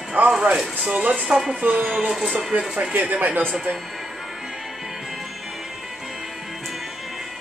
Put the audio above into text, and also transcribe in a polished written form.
Alright, so let's talk with the locals up here at the front gate. They might know something.